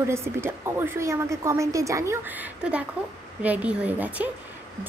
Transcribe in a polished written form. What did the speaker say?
রেসিপিটা অবশ্যই আমাকে কমেন্টে জানিও। তো দেখো রেডি হয়ে গেছে।